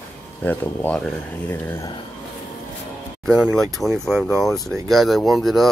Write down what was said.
Got the water here. Spent only like $25 today. Guys, I warmed it up.